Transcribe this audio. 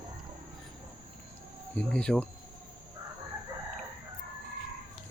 Yun guys, oh.